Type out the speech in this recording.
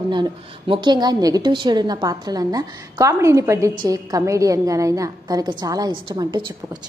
ఉన్నాను. ముఖ్యంగా నెగిటివ్ షేడున్న పాత్రలన్నా కామెడీని పండించే కమేడియన్గానైనా తనకు చాలా ఇష్టం అంటూ చెప్పుకొచ్చాడు.